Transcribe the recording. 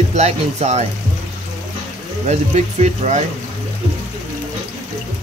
Black inside. Very big fish, right?